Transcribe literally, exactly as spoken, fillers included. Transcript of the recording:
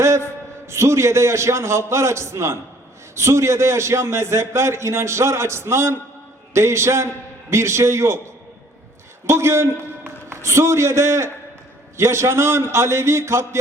Suriye'de yaşayan halklar açısından, Suriye'de yaşayan mezhepler, inançlar açısından değişen bir şey yok. Bugün Suriye'de yaşanan Alevi katliamı